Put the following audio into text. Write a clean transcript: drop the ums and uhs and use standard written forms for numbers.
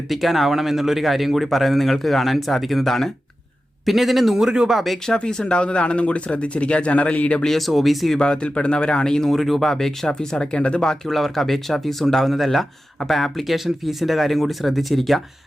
എത്തിക്കാനാവണം എന്നുള്ളൊരു കാര്യം കൂടി പറയുന്നത് നിങ്ങൾക്ക് കാണാൻ സാധിക്കുന്നതാണ്. പിന്നെ ഇതിന് 100 രൂപ അപേക്ഷാ ഫീസ് ഉണ്ടാവുന്നതാണെന്നും കൂടി ശ്രദ്ധിച്ചിരിക്കുക. General, EWS, OBC വിഭാഗത്തിൽപ്പെടുന്നവരാണ് ഈ 100 രൂപ അപേക്ഷാ ഫീസ് അടയ്ക്കേണ്ടത്. ബാക്കിയുള്ളവർക്ക് അപേക്ഷാ ഫീസ് ഉണ്ടാവുന്നതല്ല. അപ്പോൾ ആപ്ലിക്കേഷൻ ഫീസിന്റെ കാര്യം കൂടി ശ്രദ്ധിച്ചിരിക്കുക.